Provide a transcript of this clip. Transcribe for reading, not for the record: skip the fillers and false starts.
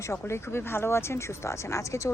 সকলেই খুবই ভালো আছেন, সুস্থ আছেন। আজকে চলে